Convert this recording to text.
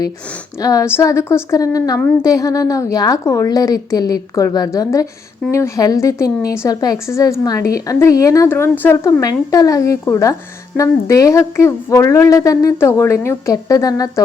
So ಅದಕ್ಕೋಸ್ಕರನೇ ನಮ್ಮ ದೇಹನ ನಾವು ಯಾಕೆ ಒಳ್ಳೆ ರೀತಿಯಲ್ಲಿ ಇಟ್ಕೊಳ್ಬಾರ್ದು? ಅಂದರೆ ನೀವು ಹೆಲ್ದಿ ತಿನ್ನಿ, ಸ್ವಲ್ಪ ಎಕ್ಸಸೈಸ್ ಮಾಡಿ, ಅಂದರೆ ಏನಾದರೂ ಒಂದು ಸ್ವಲ್ಪ ಮೆಂಟಲಾಗಿ ಕೂಡ ನಮ್ಮ ದೇಹಕ್ಕೆ ಒಳ್ಳೊಳ್ಳೆಯದನ್ನೇ ತಗೊಳ್ಳಿ, ನೀವು ಕೆಟ್ಟದನ್ನು.